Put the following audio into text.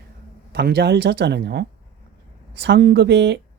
방자할 자자는요, 상급의